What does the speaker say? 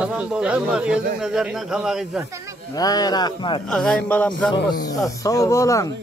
Aman bol, hámme eldiń nazarınan qalmaǵaysań. Ay, raxmet. Aǵayin balamsań ǵoy. Saw bolıń.